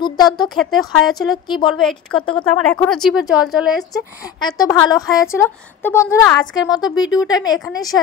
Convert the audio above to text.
দুর্দান্ত খেতে হয়েছিল, কি বলবো, এডিট করতে করতে আমার এখনও জিভে জল চলে এসেছে, এত ভালো হয়েছিল। তো বন্ধুরা, আজকের মতো ভিডিওটা আমি এখানেই শেষ।